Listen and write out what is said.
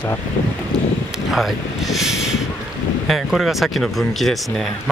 はい、これがさっきの分岐ですね。